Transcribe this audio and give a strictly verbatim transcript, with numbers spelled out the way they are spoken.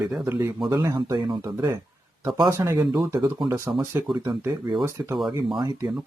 ಇದೆ. ಅದರಲ್ಲಿ ಮೊದಲನೇ ಹಂತ ಏನು ಅಂತಂದ್ರೆ, ತಪಾಸಣೆಗೆಂದು ತೆಗೆದುಕೊಂಡ ಸಮಸ್ಯೆ ಕುರಿತಂತೆ ವ್ಯವಸ್ಥಿತವಾಗಿ ಮಾಹಿತಿಯನ್ನು.